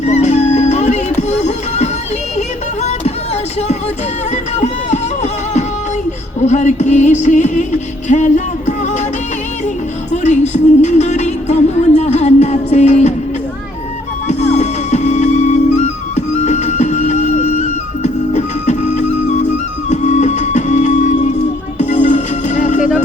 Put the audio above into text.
ওরে পুবালি বাতাস যেন হয়, ওহার কেশে খেলা করে রে, ওরে সুন্দরী কমলা নাচে।